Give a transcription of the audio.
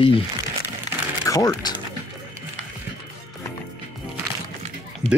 The cart.